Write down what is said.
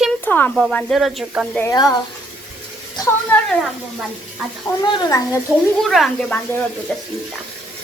쉼터 한번 만들어 줄 건데요. 터널을 한번 터널은 아니고 동굴을 한 개 만들어 주겠습니다.